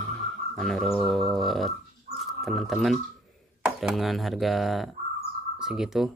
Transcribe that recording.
Menurut teman-teman, dengan harga segitu.